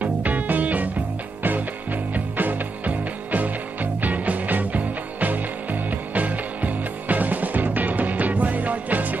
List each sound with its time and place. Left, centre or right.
0.0 s music: right
2.1 s music: right